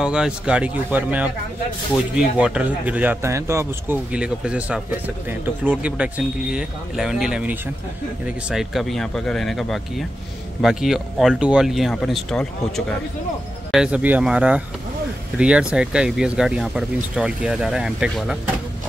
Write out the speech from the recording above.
होगा इस गाड़ी के ऊपर में अब कुछ भी वाटर गिर जाता है तो आप उसको गीले कपड़े से साफ़ कर सकते हैं। तो फ्लोर के प्रोटेक्शन के लिए 11D lamination, ये देखिए साइड का भी यहाँ पर का रहने का बाकी है, बाकी all to all ये यहाँ पर इंस्टॉल हो चुका है। अभी हमारा रियर साइड का ABS guard यहाँ पर भी इंस्टॉल किया जा रहा है एमटेक वाला।